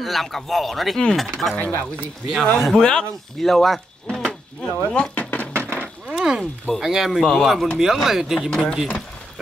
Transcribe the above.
Làm cả vỏ nó đi. Bác anh bảo cái gì? Bùi ốc. Đi lâu à? Đi lâu ấy. Anh em mình cũng là một miếng rồi thì mình thì.